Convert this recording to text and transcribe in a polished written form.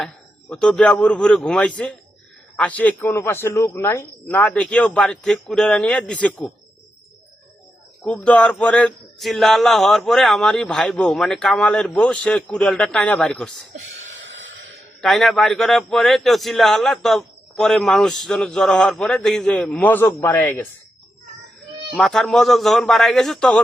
ও তো বেয়াবুর ভরে ঘুমাইছে, আসে কোনো পাশে লোক নাই, না দেখিয়ে ও বাড়ির থেকে কুড়ারা নিয়ে দিছে কূপ। কূপ দেওয়ার পরে চিল্লা হাল্লা হওয়ার পরে আমারই ভাই বউ, মানে কামালের বউ, সে কুড়ালটা টাইনা বাইর করছে। টাইনা বাইর করার পরে তো চিল্লা হাল্লা, তো পরে মানুষ জন জড়ো হওয়ার পরে দেখি যে মজক বাড়ায় গেছে। মাথার মজক যখন বাড়ায় গেছে তখন।